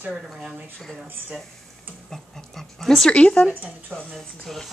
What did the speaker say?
Stir it around, make sure they don't stick. Mr. Ethan. About 10 to 12 minutes until the